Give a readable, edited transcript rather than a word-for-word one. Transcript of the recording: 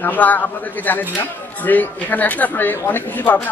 আমরা আপনাদেরকে জানিয়ে দিলাম যে এখানে আসলে আপনারা অনেক কিছু পাবেন।